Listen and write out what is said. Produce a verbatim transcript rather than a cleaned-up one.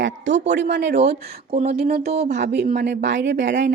এত পরিমাণে রোদ, কোনোদিনও তো ভাবি মানে বাইরে বেড়ায় না।